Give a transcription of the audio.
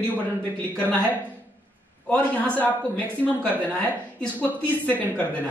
Video button पे click करना है और यहां से आपको मैक्सिमम कर देना है, इसको 30 सेकंड कर देना।